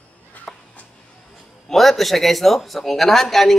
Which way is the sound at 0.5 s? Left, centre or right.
Left.